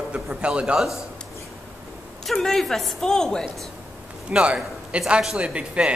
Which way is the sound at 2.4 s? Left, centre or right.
Centre.